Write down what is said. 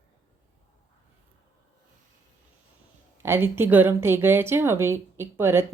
આ રીતથી ગરમ થઈ ગયા છે. હવે એક પરત.